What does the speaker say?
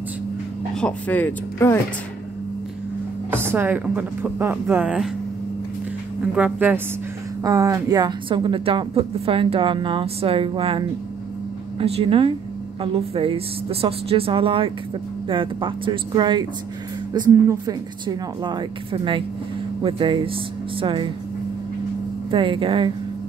Hot food. Right. So I'm going to put that there and grab this. Yeah, so I'm going to put the phone down now. So as you know, I love these. The sausages I like. The batter is great. There's nothing to not like for me with these. So there you go.